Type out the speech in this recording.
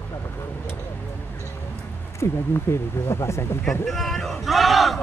Így megyünk fél idővel beszedjük a.